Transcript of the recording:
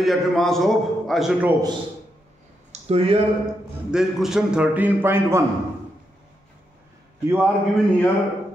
Atomic mass of isotopes. So here there is question 13.1. You are given here.